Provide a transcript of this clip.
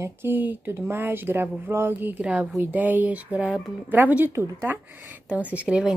Aqui, tudo mais, gravo vlog, gravo ideias, gravo de tudo, tá? Então se inscreva aí.